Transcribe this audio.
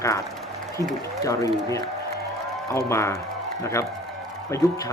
กาศที่บุกิจจาริวเนี่ย เอามานะครับประยุกต์ใช้